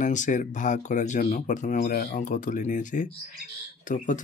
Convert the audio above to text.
ভগ্নাংশের ভাগ করার জন্য প্রথমে আমরা অঙ্ক তুলে নিয়েছি। তো প্রথমে।